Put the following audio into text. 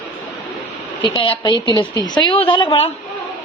ती काय आता येतीलच ती. सयू, झालं का बाळा?